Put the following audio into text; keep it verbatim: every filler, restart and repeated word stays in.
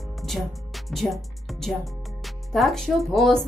Дж, дж, дж. Так, щоб голос.